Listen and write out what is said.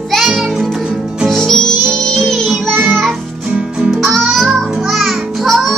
Then she left all.